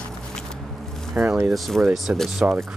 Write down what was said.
Apparently this is where they said they saw the